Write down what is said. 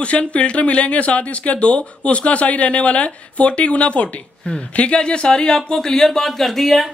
Filter मिलेंगे साथ इसके दो, उसका साइज रहने वाला है 40 गुना 40। ठीक है, ये सारी आपको क्लियर बात कर दी है।